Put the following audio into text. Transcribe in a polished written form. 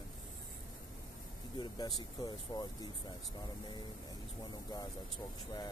He do the best he could as far as defense, you know what I mean? And he's one of them guys that talk trash.